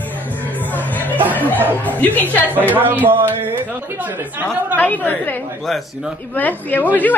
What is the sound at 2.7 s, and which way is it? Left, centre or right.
Speech, right.